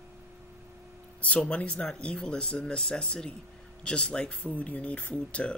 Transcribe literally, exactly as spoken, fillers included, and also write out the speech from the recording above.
So money's not evil, it's a necessity. Just like food, you need food to